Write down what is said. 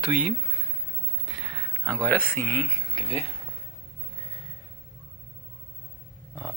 Agora sim, hein? Quer ver? Ó,